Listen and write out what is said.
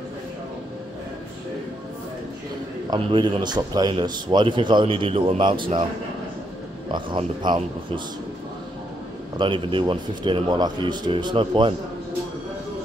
I'm really going to stop playing this. Why do you think I only do little amounts now? Like £100, because I don't even do 150 anymore like I used to. It's no point.